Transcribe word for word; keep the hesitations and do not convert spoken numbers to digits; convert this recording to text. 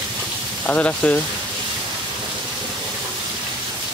Og den er fed.